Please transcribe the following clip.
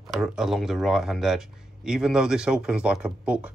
along the right hand edge. Even though this opens like a book.